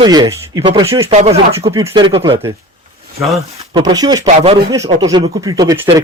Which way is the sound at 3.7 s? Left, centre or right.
Centre.